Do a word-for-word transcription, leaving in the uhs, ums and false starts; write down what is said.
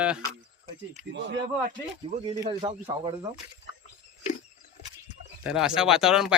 ती बघ गेली खाली, साव साव काढून जाऊ. तर असं वातावरण.